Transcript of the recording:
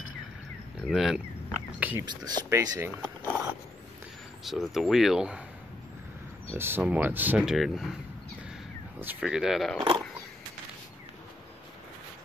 And then keeps the spacing so that the wheel is somewhat centered. Let's figure that out.